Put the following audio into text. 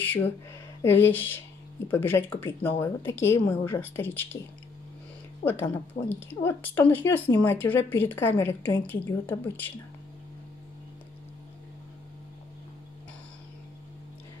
Вещь и побежать купить новую. Вот такие мы уже старички. Вот она, Поньки. Вот что начнет снимать, уже перед камерой кто-нибудь идет обычно.